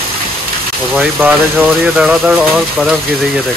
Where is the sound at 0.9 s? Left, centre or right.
Centre.